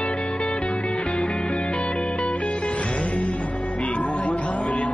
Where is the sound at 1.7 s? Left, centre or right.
Left.